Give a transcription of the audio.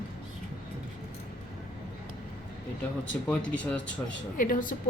এটা হচ্ছে 35,600। এটা হচ্ছে।